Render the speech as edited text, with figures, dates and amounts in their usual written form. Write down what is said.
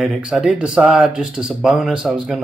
I did decide, just as a bonus, I was going